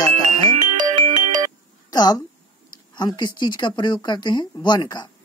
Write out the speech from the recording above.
जाता है तब हम किस चीज का प्रयोग करते हैं? वन का।